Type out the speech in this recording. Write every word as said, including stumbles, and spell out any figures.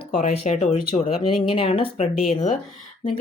കുറേശ്ശായിട്ട് ഒഴിച്ചു കൊടുക്കാം. ഞാൻ ഇങ്ങനെയാണ് സ്പ്രെഡ് ചെയ്യുന്നത്. നിങ്ങൾക്ക്.